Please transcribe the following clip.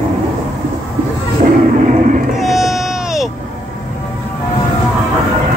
No!